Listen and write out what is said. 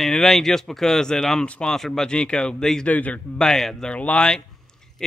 And it ain't just because that I'm sponsored by Jinko. These dudes are bad. They're light.